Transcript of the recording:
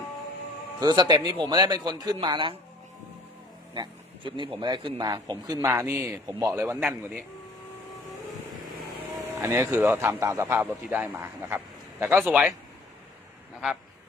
คือสเต็ปนี้ผมไม่ได้เป็นคนขึ้นมานะ เนี่ยชุดนี้ผมไม่ได้ขึ้นมา ผมขึ้นมานี่ ผมบอกเลยว่าแน่นกว่านี้ อันนี้คือเราทำตามสภาพรถที่ได้มานะครับ แต่ก็สวยนะครับ